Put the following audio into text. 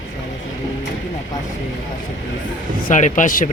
सरासरी होती ना 500, 530. 550.